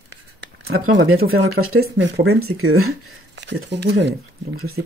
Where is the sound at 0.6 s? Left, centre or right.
Right.